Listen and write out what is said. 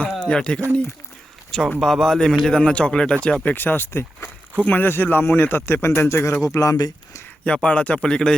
या ठिकाणी बाबा आले म्हणजे त्यांना चॉकलेटाची अपेक्षा असते. खूप म्हणजे असे लांबून येतात ते पण, त्यांचे घरं खूप लांब आहे या पाडाच्या पलीकडे.